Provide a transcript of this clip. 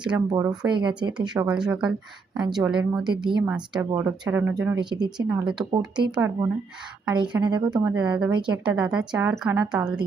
ছিলাম বরফ হয়ে গেছে, তাই সকাল সকাল জলের মধ্যে দিয়ে মাছটা বরফ ছাড়ানোর জন্য রেখে দিচ্ছি, নাহলে তো করতেই পারবো না। আর এখানে দেখো তোমাদের দাদাভাইকে একটা দাদা চারখানা তাল দিয়ে।